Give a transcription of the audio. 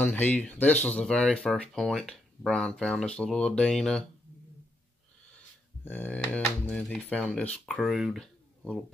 This is the very first point. Brian found this little Adena. And then he found this crude little